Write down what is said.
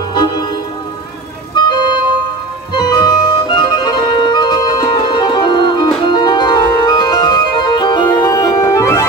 (no speech)